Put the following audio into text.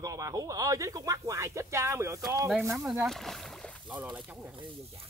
Gò bà hú ơi, dính con mắt ngoài chết cha mày rồi con. Đây em nắm lên ra. Lòi lòi lại chống nè, để vô chả.